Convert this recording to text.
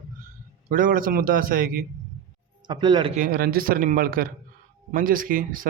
Video काढायचा मुद्दा असा आहे की आपले लाडके रणजित सर निंबाळकर, म्हणजेच की सर.